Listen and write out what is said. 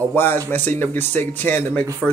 A wise man say you never get a second chance to make a first.